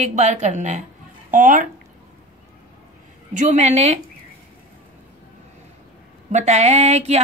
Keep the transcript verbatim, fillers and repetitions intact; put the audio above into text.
एक बार करना है। और जो मैंने बताया है कि।